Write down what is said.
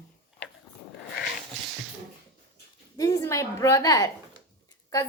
This is my brother.